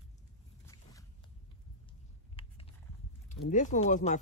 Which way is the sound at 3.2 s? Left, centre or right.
Left.